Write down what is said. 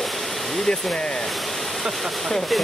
いいですね。